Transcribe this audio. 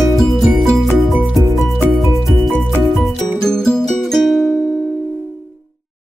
(no speech)